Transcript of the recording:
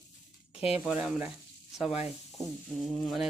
খেয়ে পরে আমরা সবাই খুব মানে।